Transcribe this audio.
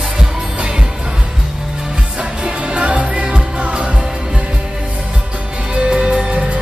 Don't feel right, 'cause I can love you more than this. Yeah.